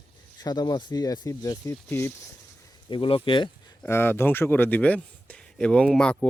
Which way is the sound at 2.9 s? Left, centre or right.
Left.